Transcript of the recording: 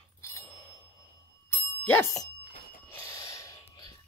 Yes.